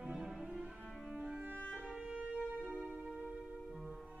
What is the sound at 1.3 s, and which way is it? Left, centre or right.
Music, right.